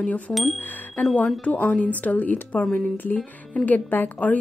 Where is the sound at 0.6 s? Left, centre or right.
Left.